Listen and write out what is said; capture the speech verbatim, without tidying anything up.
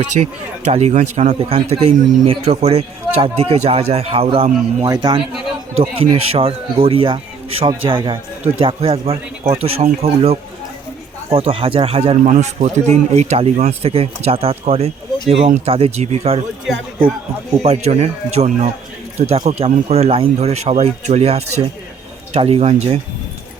হচ্ছে টালিগঞ্জ, কেন এখান থেকেই মেট্রো করে চারদিকে যাওয়া যায়, হাওড়া ময়দান, দক্ষিণেশ্বর, গড়িয়া, সব জায়গায়। তো দেখো একবার কত সংখ্যক লোক, কত হাজার হাজার মানুষ প্রতিদিন এই টালিগঞ্জ থেকে যাতায়াত করে এবং তাদের জীবিকার উপার্জনের জন্য। তো দেখো কেমন করে লাইন ধরে সবাই চলে আসছে টালিগঞ্জে।